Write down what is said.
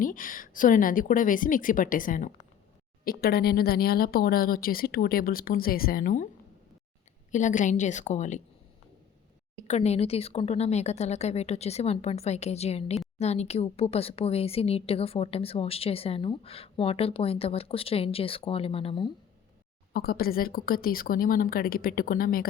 So నేను అది కూడా వేసి మిక్సీ పట్టేశాను. ఇక్కడ నేను ధనియాల పౌడర్ వచ్చేసి 2 టేబుల్ స్పూన్స్ వేసాను. ఇలా గ్రైండ్ చేసుకోవాలి. ఇక్కడ నేను తీసుకుంటున్న మేక తలకాయ వెయిట్ వచ్చేసి 1.5 kg అండి. దానికి ఉప్పు పసుపు వేసి నీట్గా 4 టైమ్స్ వాష్ చేశాను. వాటర్ పోయేంత వరకు స్ట్రెయిన్ చేసుకోవాలి మనము. ఒక ప్రెషర్ కుక్కర్ తీసుకొని మనం కడిగి పెట్టుకున్న మేక